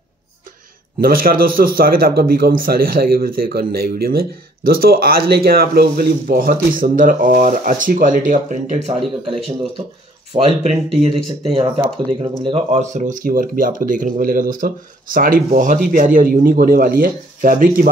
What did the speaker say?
नमस्कार दोस्तों, स्वागत है आपका बीकॉम साड़ी वाला के फिर से एक और नई वीडियो में। दोस्तों आज लेके आए आप लोगों के लिए बहुत ही सुंदर और अच्छी क्वालिटी का प्रिंटेड साड़ी का कलेक्शन। दोस्तों फॉइल प्रिंट ये देख सकते हैं यहाँ पे आपको देखने को मिलेगा और सरोस्की वर्क भी आपको देखने को मिलेगा। दोस्तों साड़ी बहुत ही प्यारी और यूनिक होने वाली है। फैब्रिक की